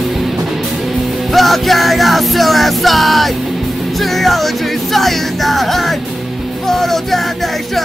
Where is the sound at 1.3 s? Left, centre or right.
Centre.